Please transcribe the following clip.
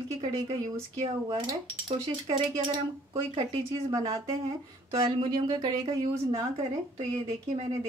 की कढ़ाई का यूज़ किया हुआ है। कोशिश करें कि अगर हम कोई खट्टी चीज़ बनाते हैं तो एल्युमिनियम का कढ़ाई का यूज़ ना करें। तो ये देखिए मैंने।